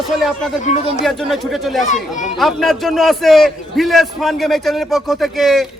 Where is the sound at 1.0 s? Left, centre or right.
Centre.